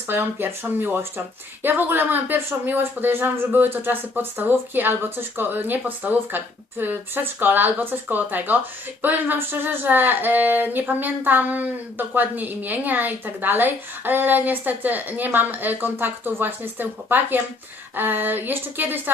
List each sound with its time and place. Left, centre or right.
0.1 s speech: right